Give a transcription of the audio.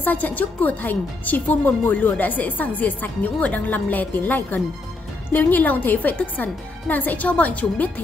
Ra trận trước cửa thành, chỉ phun một mồi lửa đã dễ dàng diệt sạch những người đang lăm le tiến lại gần. Nếu Nhị Long thấy vậy tức giận, nàng sẽ cho bọn chúng biết thế.